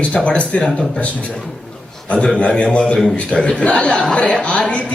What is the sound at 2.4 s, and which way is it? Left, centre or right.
A man's voice, left.